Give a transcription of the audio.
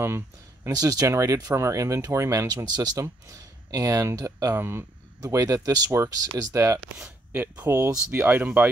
And this is generated from our inventory management system. And the way that this works is that it pulls the item by